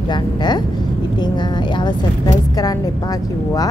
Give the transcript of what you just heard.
ගන්න. ඉතින් එයාව සර්ප්‍රයිස් කරන්න එපා කිව්වා.